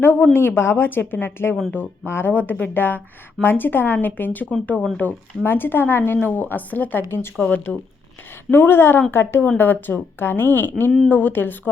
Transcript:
నువ్వు నీ బాబా చెప్పినట్లే ఉండు, మారవద్దు బిడ్డ. మంచితనాన్ని పెంచుకుంటూ ఉండు. మంచితనాన్ని నువ్వు అస్సలు తగ్గించుకోవద్దు. నూలు దారం కట్టి ఉండవచ్చు, కానీ నిన్ను నువ్వు తెలుసుకో.